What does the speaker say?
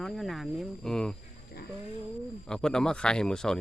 นอนอยู่หน้าเมม เอาเพิ่นเอามาขายให้มื้อเช้านี่